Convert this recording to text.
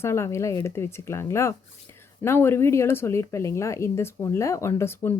மசாலாவையெல்லாம் எடுத்து வச்சுக்கலாங்களா? நான் ஒரு வீடியோவில் சொல்லியிருப்பேன் இல்லைங்களா, இந்த ஸ்பூனில் 1.5 ஸ்பூன்.